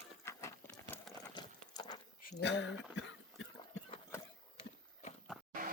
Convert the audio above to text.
Şunları.